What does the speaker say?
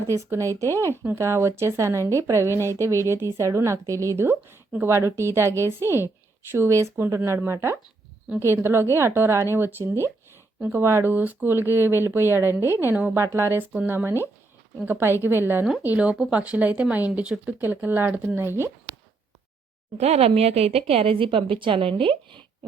తీసుకుని అయితే ఇంకా వచ్చేసానండి. ప్రవీణ్ అయితే వీడియో తీశాడు, నాకు తెలీదు. ఇంకా వాడు టీ తాగేసి షూ వేసుకుంటున్నాడు అనమాట. ఇంక ఇంతలోకి ఆటో రానే వచ్చింది. ఇంకా వాడు స్కూల్కి వెళ్ళిపోయాడండి. నేను బట్టలు ఆరేసుకుందామని ఇంకా పైకి వెళ్ళాను. ఈలోపు పక్షులు అయితే మా ఇంటి చుట్టూ కిలకిలాడుతున్నాయి. ఇంకా రమ్యకైతే క్యారేజీ పంపించాలండి.